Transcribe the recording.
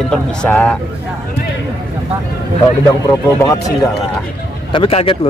Ntar bisa. Kalau dibilang pro-pro banget sih enggak lah. Tapi kaget lu.